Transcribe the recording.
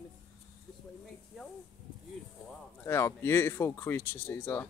This way, matey. Beautiful, aren't they? They are beautiful creatures, these are.